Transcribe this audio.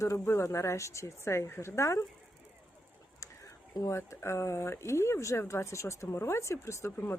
Доробила нарешті цей гердан. От, і вже в 26-му році приступимо.